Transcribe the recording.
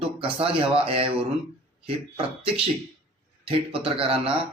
तो कसा घ्यावा AIवरून हे प्रात्यक्षिक थेट पत्रकारांना.